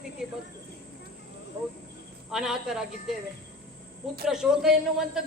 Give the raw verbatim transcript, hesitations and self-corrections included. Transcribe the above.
ಸ್ಥಿತಿ ಬಂತು. ಹೌದು, ಅನಾಥರಾಗಿದ್ದೇವೆ. ಪುತ್ರ ಶೋಕ ಎನ್ನುವಂಥದ್ದು.